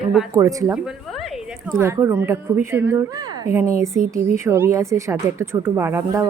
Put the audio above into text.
বুক করেছিলাম। তো দেখো রুমটা খুবই সুন্দর, এখানে এসি টিভি সবই আছে, সাথে একটা ছোট বারান্দাও।